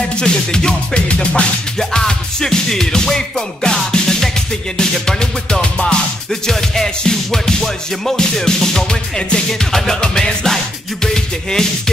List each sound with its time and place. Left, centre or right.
0.2 s music: centre
0.9 s music: left
1.8 s music: centre
6.4 s music: centre